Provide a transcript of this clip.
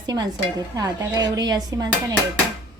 जास्ती माणसं होती. आता काय एवढी जास्ती माणसं नाही आहेत ना.